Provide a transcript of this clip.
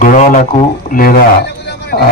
గొడవలకు లేదా.